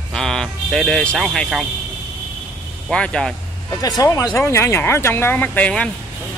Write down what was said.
À, TD620. Quá trời. Cái số mà số nhỏ nhỏ trong đó mất tiền không anh?